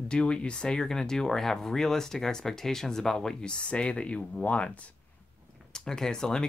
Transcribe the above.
Do what you say you're going to do, or have realistic expectations about what you say that you want. Okay, so let me